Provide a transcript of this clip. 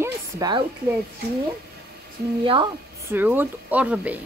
37 8 49.